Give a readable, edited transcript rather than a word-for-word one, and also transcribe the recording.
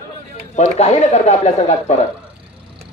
पण काही न करता आपल्या संघात परत.